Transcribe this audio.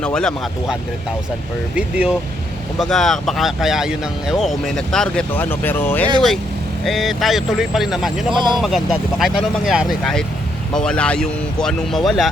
Nawala mga 200,000 per video. Kumbaga baka kaya yun ang ewan ko kung may nag-target o ano, pero anyway, eh tayo tuloy pa rin naman. Yun naman ang maganda, 'di ba? Kahit anong mangyari, kahit mawala yung kung anong mawala.